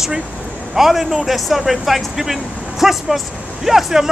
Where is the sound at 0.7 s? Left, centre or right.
Centre.